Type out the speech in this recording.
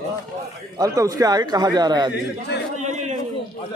अरे तो उसके आगे कहाँ जा रहा है आदमी?